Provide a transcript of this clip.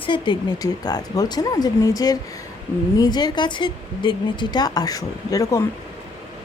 ডিগনিটির কাজ। বলছে না যে নিজের নিজের কাছে ডিগনিটিটা আসল, যেরকম।